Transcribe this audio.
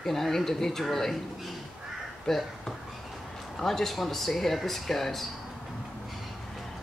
You know, individually. But I just want to see how this goes.